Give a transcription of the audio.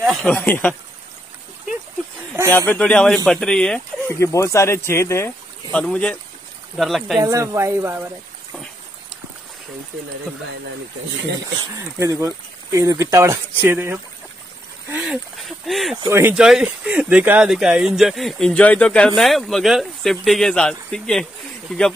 तो यहाँ पे थोड़ी हमारी फट रही है क्योंकि बहुत सारे छेद है और मुझे डर लगता है इनसे। भाई बाबा। ये देखो, ये देखो कितना बड़ा छेद है। तो एंजॉय देखा, एंजॉय तो करना है मगर सेफ्टी के साथ, ठीक है, क्योंकि अब।